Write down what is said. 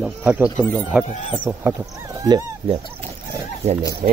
हटो तुम लोग, हटो हटो हटो, ले ले ले ले।